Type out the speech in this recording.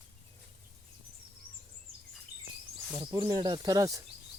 भरपूर नेरड आहेत खरंच.